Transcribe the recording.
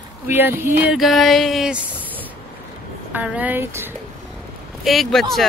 We are here guys. Alright, एक बच्चा।